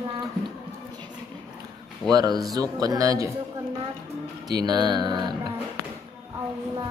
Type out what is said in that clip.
Warzuqna ijtinabah.